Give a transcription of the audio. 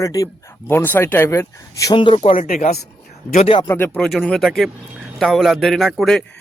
Quality bonsai টাইপের সুন্দর কোয়ালিটির গাছ যদি আপনাদের প্রয়োজন হয়ে থাকে তাহলে আর দেরি না করে।